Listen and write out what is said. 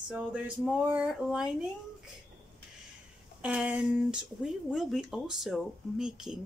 So there's more lining, and we will be also making